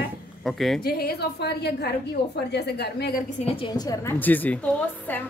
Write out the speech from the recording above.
Okay. जहेज offer या घर की ऑफर, जैसे घर में अगर किसी ने चेंज करना है जी जी, तो।